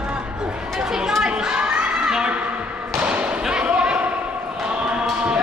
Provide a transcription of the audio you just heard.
No. Yep.